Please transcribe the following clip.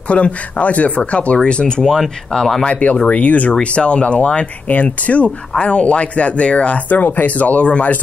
Put them. I like to do it for a couple of reasons. One, I might be able to reuse or resell them down the line. And two, I don't like that their thermal paste is all over them. I just